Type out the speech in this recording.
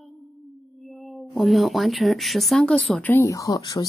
我们完成13个锁针以后，首